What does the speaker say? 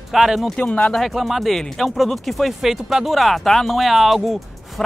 Cara, eu não tenho nada a reclamar dele. É um produto que foi feito para durar, tá? Não é algo